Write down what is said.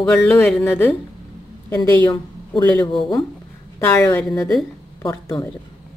മുകളിൽ വരുന്നത് എന്ത് ചെയ്യും? ഉള്ളിൽ പോകും. താഴെ വരുന്നത് പുറത്തും വരും.